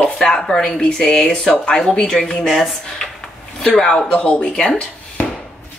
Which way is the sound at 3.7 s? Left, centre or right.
Centre.